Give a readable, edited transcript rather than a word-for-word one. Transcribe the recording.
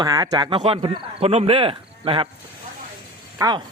หาจากนครพนมเด้อนะครับ เอ้า